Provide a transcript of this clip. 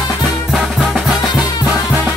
(no speech)